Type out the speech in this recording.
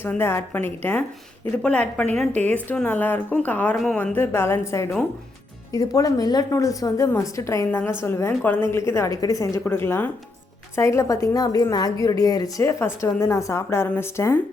வந்து ஆட் பண்ணிக்கிட்டேன். இது போல் ஆட் பண்ணிங்கன்னா டேஸ்ட்டும் நல்லாயிருக்கும், காரமும் வந்து பேலன்ஸ் ஆகிடும். இது போல் மில்லட் நூடுல்ஸ் வந்து மஸ்ட்டு ட்ரைன் தாங்க சொல்லுவேன். குழந்தைங்களுக்கு இதை அடிக்கடி செஞ்சு கொடுக்கலாம். சைடில் பார்த்திங்கன்னா அப்படியே மேகியும் ரெடி ஆயிடுச்சு. ஃபஸ்ட்டு வந்து நான் சாப்பிட ஆரம்பிச்சிட்டேன்.